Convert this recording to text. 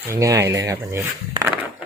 ง่ายๆเลยครับอันนี้